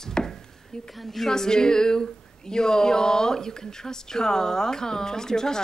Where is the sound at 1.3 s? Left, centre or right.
Centre.